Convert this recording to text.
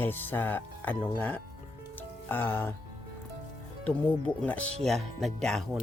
Sa ano nga, tumubo nga siya, nagdahon.